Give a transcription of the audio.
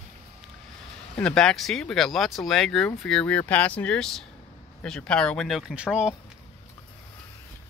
In the back seat, we got lots of leg room for your rear passengers. There's your power window control.